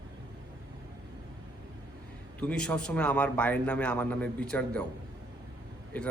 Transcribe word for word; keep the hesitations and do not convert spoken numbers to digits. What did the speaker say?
তুমি সবসময় আমার ভাইয়ের নামে আমার নামে বিচার দাও। এটা।